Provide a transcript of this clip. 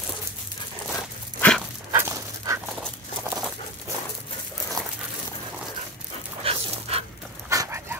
How about that?